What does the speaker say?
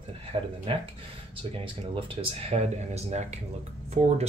The head and the neck. So again, he's going to lift his head and his neck and look forward.